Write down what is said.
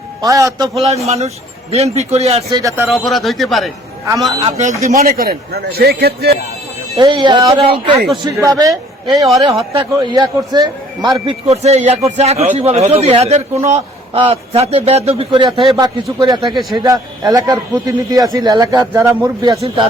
হয় অত ফলান মানুষ বিএনপি করে আসছে, এটা তার অপরাধ হইতে পারে। আপনি যদি মনে করেন, সেই ক্ষেত্রে এই আকস্মিক ভাবে এই অরে হত্যা ইয়া করছে, মারপিট করছে, ইয়া করছে আকস্মিক ভাবে। যদি এদের কোনো সাথে বেয়াদবি করিয়া থাকে বা কিছু করিয়া থাকে, সেটা এলাকার প্রতিনিধি আছিল, এলাকার যারা মুরব্বী আছেন।